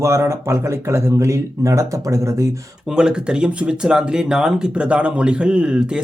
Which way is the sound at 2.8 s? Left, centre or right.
Centre.